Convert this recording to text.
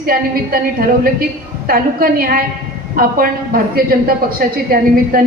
त्या निमित्ताने ठरवलं की तालुकानिहाय आपण भारतीय जनता पक्षाची त्या निमित्ताने.